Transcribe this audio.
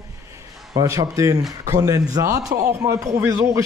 Weil ich habe den Kondensator auch mal provisorisch